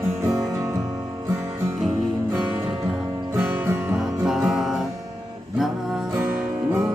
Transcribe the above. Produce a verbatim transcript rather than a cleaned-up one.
Inilang mata na.